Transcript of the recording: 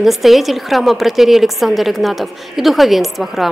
Настоятель храма протоиерей Александр Игнатов и духовенство храма.